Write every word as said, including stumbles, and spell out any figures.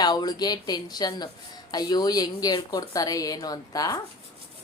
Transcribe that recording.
ಅವಳಿಗೆ ಟೆನ್ಷನ್, ಅಯ್ಯೋ ಹೆಂಗ್ ಹೇಳ್ಕೊಡ್ತಾರೆ ಏನು ಅಂತ.